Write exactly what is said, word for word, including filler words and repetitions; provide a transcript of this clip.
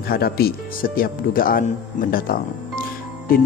Menghadapi setiap dugaan mendatang.